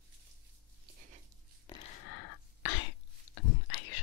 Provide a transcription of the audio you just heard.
I usually.